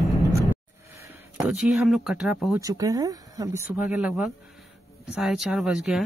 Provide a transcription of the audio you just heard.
तो जी हम लोग कटरा पहुंच चुके हैं। अभी सुबह के लगभग 4:30 बज गए।